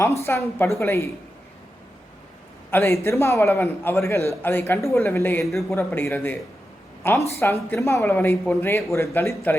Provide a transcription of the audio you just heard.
Armstrong படுகொலை அதை திருமாவளவன் அவர்கள் அதை கண்டுகொள்ளவில்லை என்று கூறப்படுகிறது. ஆம்ஸ்ட்ராங் திருமாவளவனை போன்றே ஒரு தலித் தலைவர்.